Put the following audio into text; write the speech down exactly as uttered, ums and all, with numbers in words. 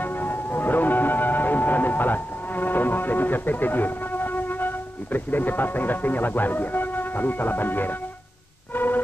Gronchi entra nel palazzo. Sono le diciassette e dieci. Il presidente passa in rassegna la guardia, saluta la bandiera.